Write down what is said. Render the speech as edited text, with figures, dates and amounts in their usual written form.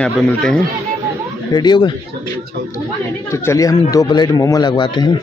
यहाँ पे मिलते हैं। रेडी हो गए? तो चलिए हम 2 प्लेट मोमो लगवाते हैं।